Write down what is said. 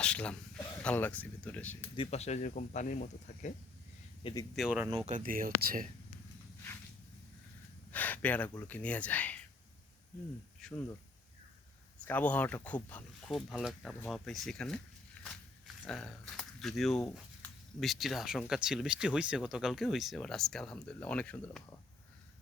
আসলাম, ভালো লাগছে ভিতরে এসে। দুই পাশে যেরকম পানির মতো থাকে, এদিক দিয়ে ওরা নৌকা দিয়ে হচ্ছে পেয়ারাগুলোকে নিয়ে যায়। সুন্দর। আজকে আবহাওয়াটা খুব ভালো, খুব ভালো একটা আবহাওয়া পাইছি এখানে। যদিও বৃষ্টির আশঙ্কা ছিল, বৃষ্টি হয়েছে গতকালকে হয়েছে, বাট আজকে আলহামদুলিল্লাহ অনেক সুন্দর আবহাওয়া।